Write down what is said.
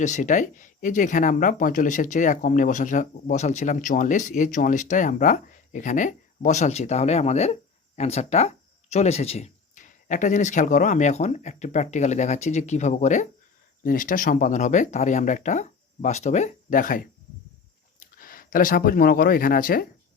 সেটাই। এই যে এখানে আমরা 45-এর চেয়ে এক কম নিয়ে বসালছিলাম 44, এই 44টাই আমরা এখানে বসালছি, তাহলে আমাদের অ্যান্সারটা চলে এসেছে। একটা জিনিস খেয়াল করো, আমি এখন একটা প্র্যাকটিক্যালে দেখাচ্ছি যে কীভাবে করে জিনিসটা সম্পাদন হবে, তারই আমরা একটা বাস্তবে দেখাই। তাহলে সাপোজ মনে করো এখানে আছে।